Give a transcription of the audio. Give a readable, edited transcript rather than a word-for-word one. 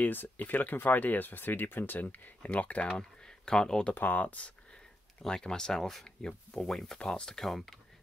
If you're looking for ideas for 3D printing in lockdown, can't order parts, like myself, you're waiting for parts to come.